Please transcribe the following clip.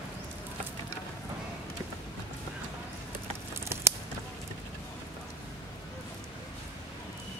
(no speech)